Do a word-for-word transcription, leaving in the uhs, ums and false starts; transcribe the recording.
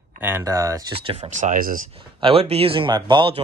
And uh, it's just different sizes. I would be using my ball joint.